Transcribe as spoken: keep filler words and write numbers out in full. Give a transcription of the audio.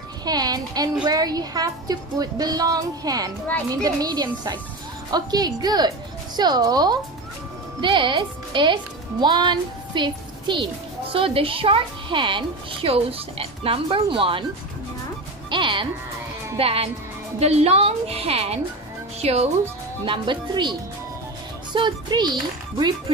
Hand and where you have to put the long hand. I mean the Like this. Medium size. Okay, good. So this is one fifteen. So the short hand shows at number one, Yeah. and then the long hand shows number three. So three represents